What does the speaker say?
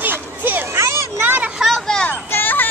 Too. I am not a hobo. Go.